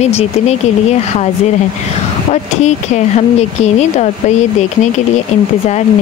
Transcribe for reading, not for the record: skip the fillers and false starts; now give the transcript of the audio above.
जीतने के लिए हाजिर हैं। और ठीक है, हम यकीनी तौर पर ये देखने के लिए इंतज़ार।